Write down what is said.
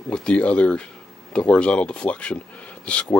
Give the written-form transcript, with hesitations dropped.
With the horizontal deflection, the square.